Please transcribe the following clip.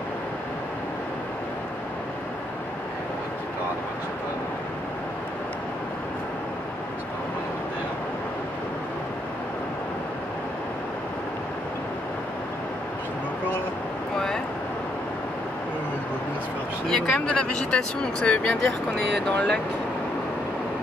Il y a une route qui part à droite, je sais pas. C'est pas vraiment une route d'ailleurs. Je suis encore là. Ouais. Il y a quand même de la végétation, donc ça veut bien dire qu'on est dans le lac.